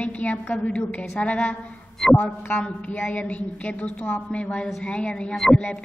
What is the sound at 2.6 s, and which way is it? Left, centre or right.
A woman's voice, left.